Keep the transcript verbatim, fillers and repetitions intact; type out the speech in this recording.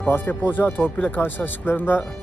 Basketbolcular torpille karşılaştıklarında.